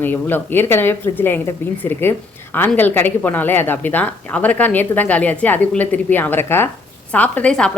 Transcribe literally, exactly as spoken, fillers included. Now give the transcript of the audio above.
எவ்வளோ ஏற்கனவே ஃப்ரிட்ஜில் என்கிட்ட பீன்ஸ் இருக்குது. ஆண்கள் கடைக்கு போனாலே அது அப்படி தான். அவரைக்காய் நேற்று தான் காலியாச்சு, அதுக்குள்ளே திருப்பி அவரைக்காய் சாப்பிட்டதே சாப்பிட.